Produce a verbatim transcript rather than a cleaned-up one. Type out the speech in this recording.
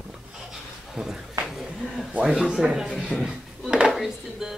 Why'd you say When I first did the.